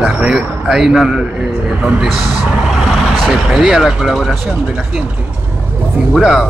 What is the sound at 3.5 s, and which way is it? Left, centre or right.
Speech, centre.